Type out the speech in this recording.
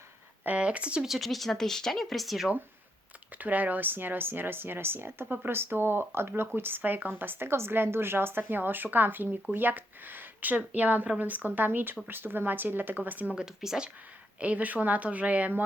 Jak chcecie być oczywiście na tej ścianie prestiżu, która rośnie, rośnie, rośnie, rośnie, to po prostu odblokujcie swoje konta z tego względu, że ostatnio szukałam filmiku, czy ja mam problem z kontami, czy po prostu wy macie, dlatego was nie mogę tu wpisać. I wyszło na to, że